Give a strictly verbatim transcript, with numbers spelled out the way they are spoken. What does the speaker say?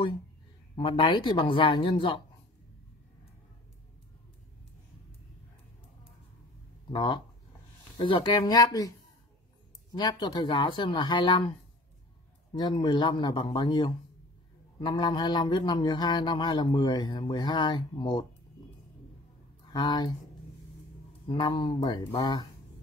Mà đáy thì bằng dài nhân rộng. Đó. Bây giờ các em nháp đi. Nháp cho thầy giáo xem là hai mươi lăm nhân mười lăm là bằng bao nhiêu. năm mươi lăm, hai mươi lăm viết năm nhớ hai, năm hai là mười, mười hai, một, hai, năm, bảy, ba.